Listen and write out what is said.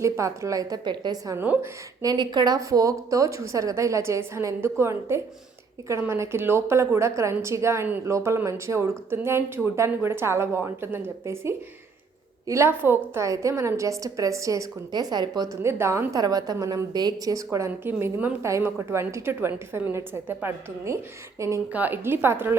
ఇడ్లీ పాత్రలో అయితే పెట్టేశాను. నేను ఇక్కడ ఫోక్తో చూసారు కదా ఇలా చేశాను. ఎందుకు అంటే ఇక్కడ మనకి లోపల కూడా క్రంచీగా అండ్ లోపల మంచిగా ఉడుకుతుంది అండ్ చూడడానికి కూడా చాలా బాగుంటుందని చెప్పేసి ఇలా ఫోక్తో అయితే మనం జస్ట్ ప్రెస్ చేసుకుంటే సరిపోతుంది. దాని తర్వాత మనం బేక్ చేసుకోవడానికి మినిమం టైం ఒక 20 to 25 minutes అయితే పడుతుంది. నేను ఇంకా ఇడ్లీ పాత్రలో.